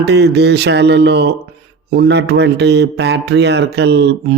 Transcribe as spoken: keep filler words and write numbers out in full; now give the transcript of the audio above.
దేశాలలో ఉన్నటువంటి ప్యాట్రియార్కల్.